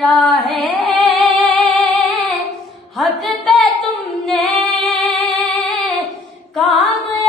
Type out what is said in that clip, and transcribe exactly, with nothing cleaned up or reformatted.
राहे हक पे तुमने काम।